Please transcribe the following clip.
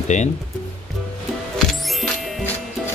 Natin.